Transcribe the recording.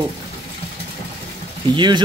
He usually